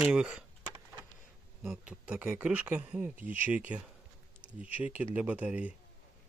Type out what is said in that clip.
Вот тут такая крышка и ячейки. Ячейки для батарей.